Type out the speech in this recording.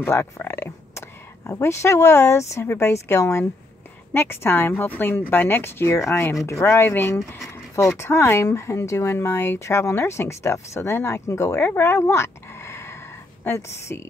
Black Friday. I wish I was. Everybody's going. Next time, hopefully by next year, I am driving full time and doing my travel nursing stuff. So then I can go wherever I want. Let's see.